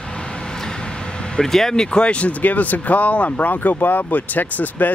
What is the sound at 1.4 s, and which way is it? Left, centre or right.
Speech, centre.